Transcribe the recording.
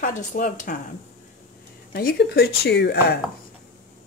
I just love thyme. Now you could put you